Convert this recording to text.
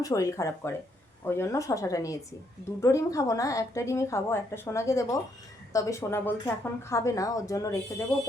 শরীর খারাপ করে, ওই জন্য শশাটা নিয়েছি। দুটো ডিম খাবো না, একটা ডিমই খাবো, একটা সোনাকে দেবো। তবে সোনা বলছে এখন খাবে না, ওর জন্য রেখে দেবো।